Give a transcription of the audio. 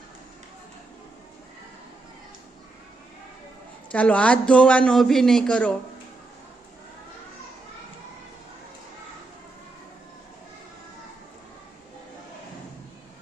ચાલો, હાથ ધોવાનો અભિનય કરો.